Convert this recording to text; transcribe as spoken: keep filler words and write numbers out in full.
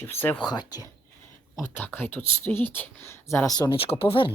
І все в хаті. Отак хай тут стоїть. Зараз сонечко поверне.